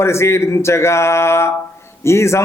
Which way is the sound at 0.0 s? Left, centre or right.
Left.